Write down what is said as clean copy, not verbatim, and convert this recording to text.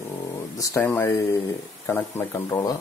So this time I connect my controller.